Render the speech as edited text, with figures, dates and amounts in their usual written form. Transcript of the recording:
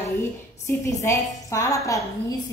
Aí, se fizer, fala pra mim. Se